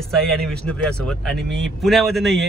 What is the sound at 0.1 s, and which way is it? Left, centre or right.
Speech, centre.